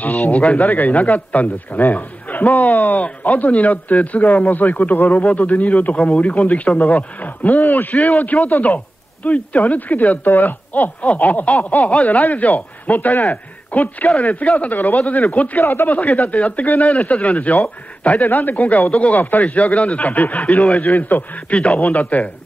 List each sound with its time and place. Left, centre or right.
0.0 s speech: left
16.0 s speech: left